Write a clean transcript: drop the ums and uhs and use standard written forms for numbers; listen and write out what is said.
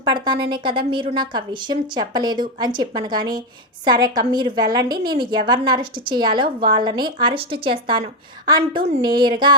పడతాననే కదా మీరు నాకు ఆ విషయం చెప్పలేదు అని చెప్పాను. కానీ సరే అక్క మీరు వెళ్ళండి, నేను ఎవరిని అరెస్ట్ చేయాలో వాళ్ళని అరెస్ట్ చేస్తాను అంటూ నేరుగా.